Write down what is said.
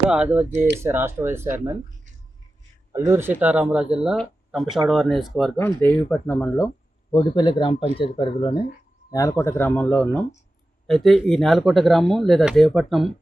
ఆదివాసీ JAC రాష్ట్ర vice chairman, Alluri Sitaramaraju జిల్లా రంపచోడవరం నియోజకవర్గం దేవీపట్నం మండలం కోడిపల్లి గ్రామ పంచాయతీ పరిధిలోని నేలకోట గ్రామంలో ఉన్నాం. అయితే ఈ నేలకోట గ్రామం లేదా దేవీపట్నం